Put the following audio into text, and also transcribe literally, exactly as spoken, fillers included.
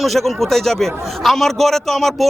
মানুষ এখন কোথায় যাবে? আমার ঘরে তো আমার বোন।